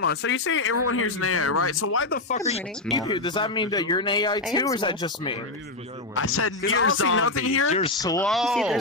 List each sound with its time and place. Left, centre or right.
0.0 s speech: left
2.0 s speech: left
2.9 s speech: centre
6.1 s speech: left
7.7 s speech: left
8.3 s speech: centre